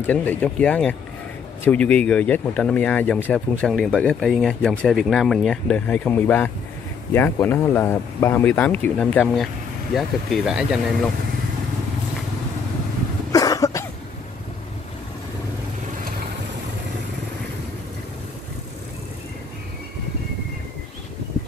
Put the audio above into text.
Chính để chốt giá nha. Suzuki GZ 150A dòng xe phun xăng điện tử FI nha, dòng xe Việt Nam mình nha, đời 2013. Giá của nó là 38.500.000 nha. Giá cực kỳ rẻ cho anh em luôn.